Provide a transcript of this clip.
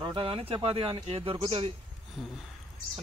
పరోటా కానీ చపాతి కానీ ఏది దొరుకుతుంది.